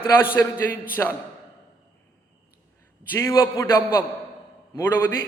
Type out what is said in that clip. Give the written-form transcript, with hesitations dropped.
త్రాశను జయించాలి. జీవపు డంబం. మూడవది.